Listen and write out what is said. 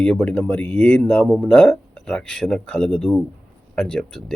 ఇయ్యబడిన మరి ఏ నామమున రక్షణ కలగదు అని చెప్తుంది.